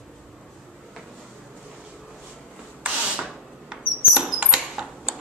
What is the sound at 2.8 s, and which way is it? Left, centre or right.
Mouse, right.